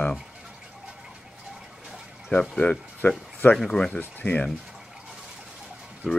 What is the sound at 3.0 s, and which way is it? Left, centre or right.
Speech, left.